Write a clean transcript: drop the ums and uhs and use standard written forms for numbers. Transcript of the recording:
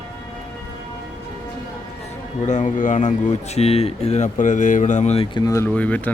ഇവിടെ നമുക്ക് കാണാം ഗൂച്ചി. ഇതിനപ്പുറം ഇവിടെ നമ്മൾ നിൽക്കുന്നത് ലൂയി വിറ്റൺ.